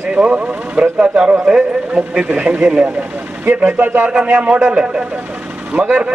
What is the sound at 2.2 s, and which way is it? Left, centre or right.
Speech, right.